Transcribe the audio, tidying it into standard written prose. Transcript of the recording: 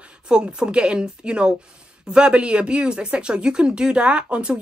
from getting, you know, verbally abused, etc. You can do that until